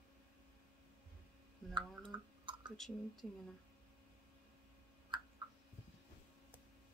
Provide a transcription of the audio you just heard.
I nuh want no touching thing, yuh know.